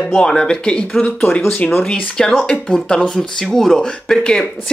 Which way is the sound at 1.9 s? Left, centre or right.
Centre.